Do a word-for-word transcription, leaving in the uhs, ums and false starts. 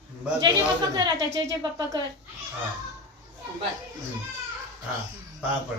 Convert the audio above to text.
जय जय बाप्पा कर आता, जय जय बाप्पा कर. हा. हम्म. हा, पाया पड.